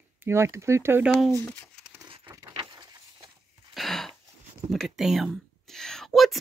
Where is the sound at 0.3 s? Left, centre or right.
Right.